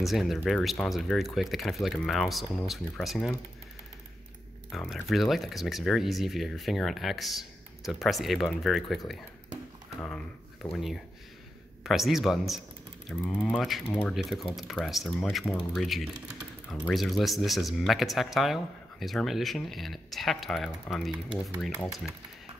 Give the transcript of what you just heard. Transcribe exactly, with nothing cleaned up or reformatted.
In, they're very responsive, very quick. They kind of feel like a mouse almost when you're pressing them. Um, and I really like that because it makes it very easy if you have your finger on X to press the A button very quickly. Um, but when you press these buttons, they're much more difficult to press. They're much more rigid. Um, Razer lists this as Mecha Tactile on the Tournament Edition and Tactile on the Wolverine Ultimate.